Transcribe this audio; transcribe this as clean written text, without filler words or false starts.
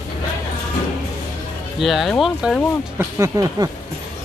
Yeah, I want.